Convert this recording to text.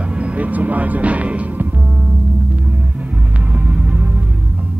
Into my domain.